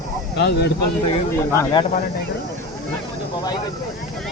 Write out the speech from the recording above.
కాదు, Vetapalem tiger. Vetapalem tiger.